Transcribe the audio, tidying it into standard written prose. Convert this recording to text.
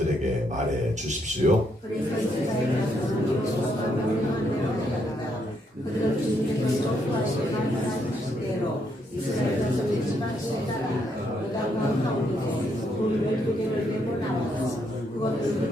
들에게 말해 주십시오. 그래서 이스라엘 자손은 여호수아가 명령한 대로 하였다. 그들은 주님께서 여호수아에게 말씀하신 대로 이스라엘 자손의 집안수에 따라 요단강 가운데서 돌 12개를 메고 나와서 그것을.